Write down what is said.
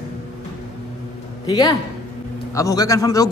ठीक है, अब हो गया कंफर्म।